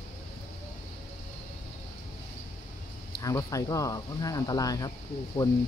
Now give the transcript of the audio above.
ทางรถไฟก็ค่อนข้างอันตรายครับผู้คน